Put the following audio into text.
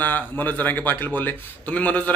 मनोज जरांगे पाटील बोलले. तुम्ही मनोज.